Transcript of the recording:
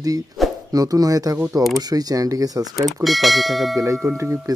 যদি নতুন হয়ে থাকো তো অবশ্যই চ্যানেলটিকে সাবস্ক্রাইব করে পাশে থাকা বেল আইকনটিকে প্রেস।